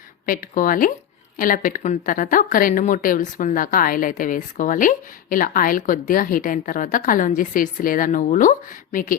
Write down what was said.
పెట్టుకోవాలి. ఇలా పెట్టుకున్న తర్వాత ఒక 2-3 టేబుల్ స్పూన్ దాకా ఆయిల్ అయితే వేసుకోవాలి. ఇలా ఆయిల్ కొద్దిగా హీట్ అయిన తర్వాత కలోంజీ సీడ్స్ లేదా నువ్వులు మీకు